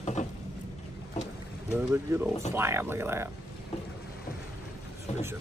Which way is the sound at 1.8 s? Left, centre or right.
Centre.